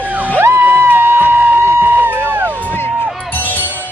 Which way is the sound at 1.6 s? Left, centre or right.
Right.